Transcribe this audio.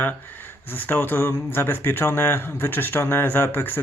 Zostało to zabezpieczone, wyczyszczone, zaepoksydowane.